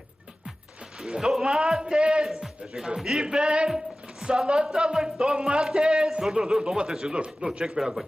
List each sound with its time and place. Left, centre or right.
0.9 s a man's voice: centre
2.2 s a man's voice: centre